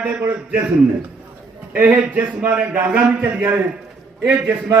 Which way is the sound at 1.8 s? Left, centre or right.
Right.